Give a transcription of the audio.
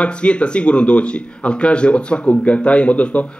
Svijeta sigurno doći, ali kaže od svakog ga tajim, odnosno